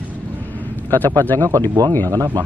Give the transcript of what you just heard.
Kacang panjangnya kok dibuang ya? Kenapa?